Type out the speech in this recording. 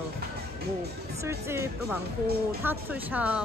뭐 술집도 많고 tattoo shop.